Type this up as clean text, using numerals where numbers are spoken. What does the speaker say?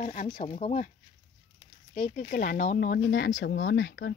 Ăn sống không à? Cái lá non non như này ăn sống ngon này, còn.